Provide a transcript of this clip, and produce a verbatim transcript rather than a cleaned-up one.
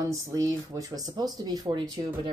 Sleeve, which was supposed to be forty-two, but